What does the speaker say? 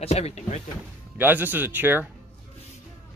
That's everything right there. Guys, this is a chair.